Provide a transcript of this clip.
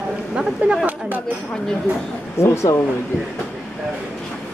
Bakit ba naka, ano? Bagay sa kanya juice. Sausaw mo dyan.